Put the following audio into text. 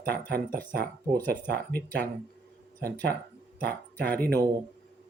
Tadantassa posassa, niccaṃ saññatacārino.